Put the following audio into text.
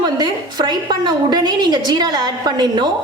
வந்து ஃப்ரை பண்ண உடனே நீங்கள் ஜீரால ஆட் பண்ணிடணும்.